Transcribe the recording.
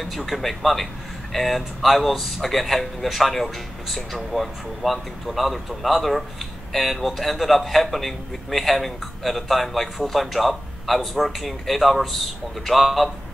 You can make money. And I was, again, having the shiny object syndrome, going from one thing to another to another. And what ended up happening with me having at a time like full-time job, I was working 8 hours on the job.